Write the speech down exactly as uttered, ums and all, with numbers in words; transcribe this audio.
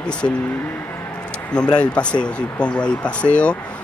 Es el nombrar el paseo, si pongo ahí paseo.